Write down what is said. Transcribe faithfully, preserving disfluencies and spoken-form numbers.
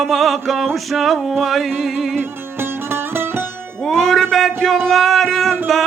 Kavuşam vay. Gurbet yollarında.